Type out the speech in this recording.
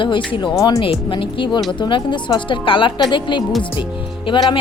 হয়েছিল অনেক, মানে কি বলবো, তোমরা কিন্তু সসটার কালারটা দেখলেই বুঝবে। এবার আমি